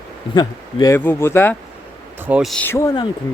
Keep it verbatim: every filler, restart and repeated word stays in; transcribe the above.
외부보다 더 시원한 공기.